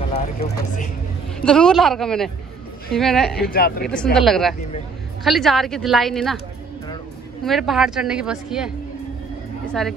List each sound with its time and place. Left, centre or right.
0.1 s speech: centre
1.4 s a woman's voice: centre
3.3 s speech: left
3.8 s a woman's voice: centre
7.4 s a woman's voice: centre